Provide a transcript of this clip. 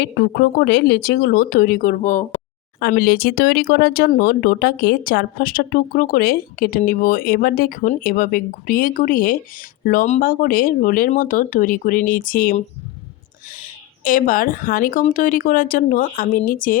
টুকরো করে লেচিগুলো তৈরি করব। আমি লেচি তৈরি করার জন্য ডোটাকে 4-5টা টুকরো করে কেটে নিব। এবার দেখুন, এভাবে ঘুরিয়ে ঘুরিয়ে লম্বা করে রোলের মতো তৈরি করে নিয়েছি। এবার হানিকম তৈরি করার জন্য আমি নিচে